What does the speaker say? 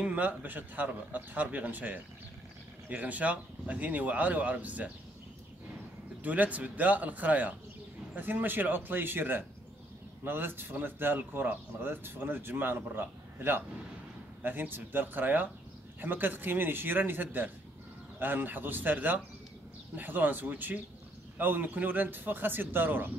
Muhimma bac ad tḥareb iɣenca-yad. Iɣenca hatin iwɛar, iwɛar bezzaf. Ddula tbedda leqraya. Hatin maci lɛuṭla i icirran, neɣ ad teffɣen ad tlhan lkura, neɣ ad teffɣen ad jemɛen berra. La. Hatin tbedda leqraya, ḥma akka ad qqimen icirran i taddart. Ah nḥḍu s tarda, nḥḍu han s wučči, aw nekkni ur nteffeɣ xas i ḍḍarura.